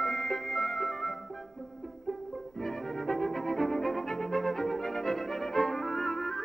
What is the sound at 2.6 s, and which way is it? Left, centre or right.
Music, centre.